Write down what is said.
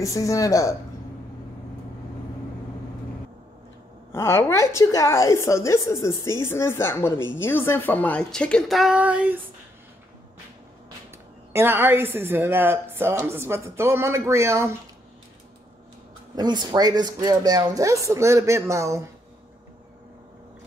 Season it up. All right, you guys. So this is the seasonings that I'm going to be using for my chicken thighs. And I already seasoned it up. So I'm just about to throw them on the grill. Let me spray this grill down just a little bit more.